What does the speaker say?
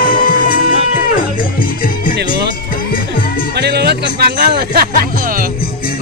Mani lolot. Mani lolot ke panggal.